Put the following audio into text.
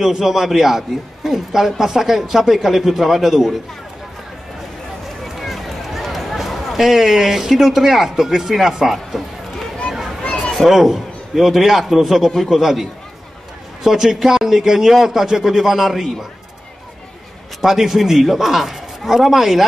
Non sono mai priati. Passa che sapete che le più travagliatori. E chi lo triatto che fine ha fatto? Oh, io triatto non so più cosa dire. So 5 anni che ogni volta cerco di fare una rima. Per difenderlo, ma oramai la